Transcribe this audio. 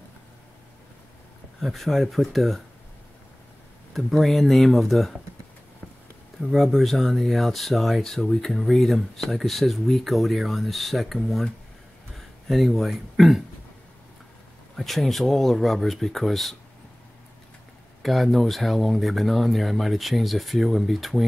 I try to put the brand name of the rubbers on the outside so we can read them. It's like it says Weaco there on the second one. Anyway, I changed all the rubbers because God knows how long they've been on there. I might have changed a few in between.